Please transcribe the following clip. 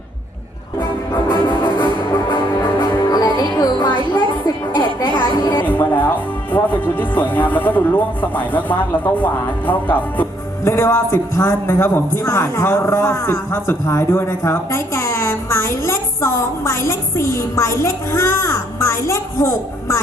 และนี่คือหมายเลข 11 นะคะที่ได้ เองมาแล้วว่าเป็นชุดที่สวยงามแล้วก็ดูร่วมสมัยมากๆ แล้วก็หวานเข้ากับ เรียกได้ว่า 10 ท่านนะครับผมที่ผ่านเข้ารอบ 10 ท่านสุดท้ายด้วยนะครับ ได้แก่หมายเลข 2 หมายเลข 4 หมายเลข 5 หมายเลข 6 หมาย